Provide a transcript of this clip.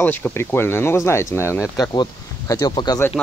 Палочка прикольная. Ну, вы знаете, наверное, это как вот хотел показать.